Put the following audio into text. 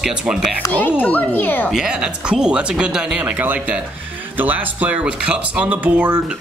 Gets one back. See, I told you. Yeah, that's cool. That's a good dynamic. I like that. The last player with cups on the board.